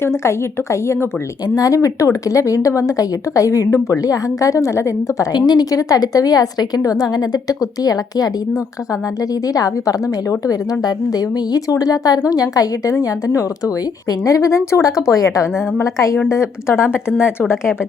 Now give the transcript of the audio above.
വന്ന് കൈയിട്ടു, കൈ അങ്ങ് പൊള്ളി. എന്നാലും വിട്ടുകൊടുക്കില്ല. വീണ്ടും വന്ന് കൈയിട്ടു, കൈ വീണ്ടും പൊള്ളി. അഹങ്കാരം നല്ലത് എന്ത് പറയാം. പിന്നെ എനിക്കൊരു തടിത്തവിയെ ആശ്രയിക്കേണ്ടി വന്നു. അങ്ങനെ അതിട്ട് കുത്തി ഇളക്കി അടിയിൽ നിന്നൊക്കെ നല്ല രീതിയിൽ ആവി പറന്ന് മേലോട്ട് വരുന്നുണ്ടായിരുന്നു. ദൈവമേ, ഈ ചൂടില്ലാത്തായിരുന്നു ഞാൻ കൈയിട്ടെന്ന് ഞാൻ തന്നെ ഓർത്തുപോയി. പിന്നെ ഒരു വിധം ചൂടൊക്കെ പോയി കേട്ടോ. നമ്മളെ കൈ കൊണ്ട് തൊടാൻ പറ്റുന്ന ചൂടൊക്കെ ആയപ്പോഴത്തേക്ക്.